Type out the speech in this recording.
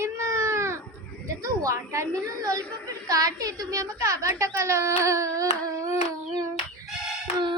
মা, এটা তো ওয়াটারমেলন ললিপপের কাঠে, তুমি আমাকে আবার টাকালা।